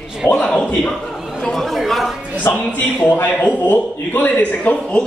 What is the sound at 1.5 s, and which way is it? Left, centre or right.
Speech, centre.